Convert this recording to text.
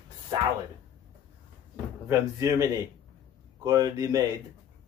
Salad from Germany, quality made.